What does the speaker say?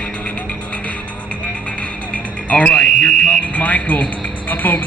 All right, here comes Michael up over.